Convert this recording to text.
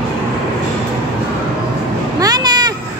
Mana?